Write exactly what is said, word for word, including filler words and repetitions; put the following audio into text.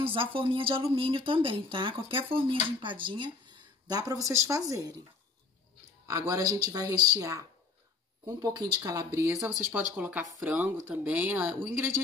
Usar forminha de alumínio também, tá? Qualquer forminha de empadinha dá pra vocês fazerem. Agora, a gente vai rechear com um pouquinho de calabresa. Vocês podem colocar frango também. O ingrediente